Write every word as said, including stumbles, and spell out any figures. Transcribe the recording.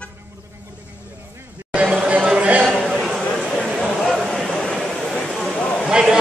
Two and a half.